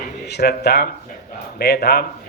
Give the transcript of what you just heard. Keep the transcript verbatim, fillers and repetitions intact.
శ్రద్ధాం మేధాం.